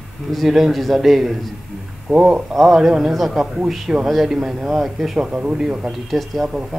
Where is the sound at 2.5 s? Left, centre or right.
Centre.